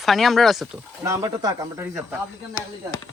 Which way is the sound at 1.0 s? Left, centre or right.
Centre.